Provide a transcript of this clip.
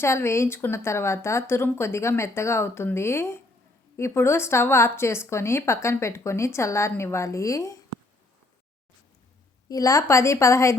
నిమిషాలు వేయించుకున్న తర్వాత తురుము కొద్దిగా మెత్తగా అవుతుంది. ఇప్పుడు స్టవ్ ఆఫ్ చేసుకొని పక్కన పెట్టుకొని చల్లారనివ్వాలి. ఇలా 10-15.